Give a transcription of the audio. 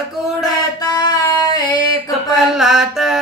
कुड़ता एक पल्ला।